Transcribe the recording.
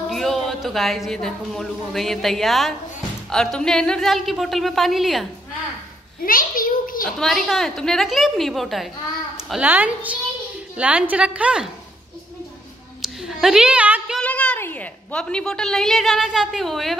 यो तो गाइस ये देखो मोलू हो गई है तैयार। और तुमने एनर्जाल की बोतल में पानी लिया? हाँ। नहीं पीयू की। और तुम्हारी कहाँ है? तुमने रख ली अपनी बोतल? हाँ। और लंच रखा? अरे आग क्यों लगा रही है? वो अपनी बोतल नहीं ले जाना चाहती हो। ये।